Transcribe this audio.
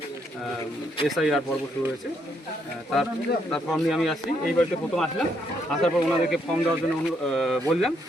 SIR পর্ব শুরু হয়েছে। তার ফর্ম নিয়ে আমি আসছি। এই বাড়িতে প্রথম আসলাম, আসার পর ওনাদেরকে ফর্ম দেওয়ার জন্য বললাম।